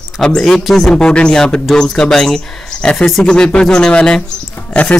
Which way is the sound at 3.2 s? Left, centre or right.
Centre.